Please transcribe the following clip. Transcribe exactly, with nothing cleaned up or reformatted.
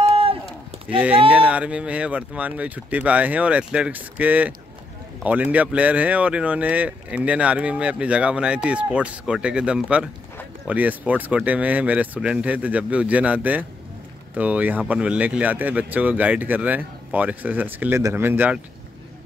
ये Indian army में है, वर्तमान में छुट्टी पे आए हैं और एथलेटिक्स के all India player हैं और इन्होंने इंडियन आर्मी में अपनी जगह बनाई थी स्पोर्ट्स कोटे के दम पर और ये स्पोर्ट्स कोटे में है, मेरे स्टूडेंट हैं। तो जब भी उज्जैन आते हैं तो यहाँ पर मिलने के लिए आते हैं, बच्चों को गाइड कर रहे हैं पावर एक्सरसाइज के लिए धर्मेंद्र जाट।